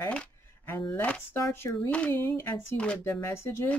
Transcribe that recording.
And let's start your reading and see what the message is.